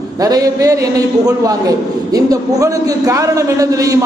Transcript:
நிறைய பேர் என்னை புகழ்வாங்க. இந்த புகழுக்கு காரணம் என்ன தெரியுமா?